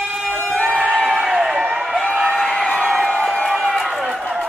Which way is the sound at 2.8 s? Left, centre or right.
Centre.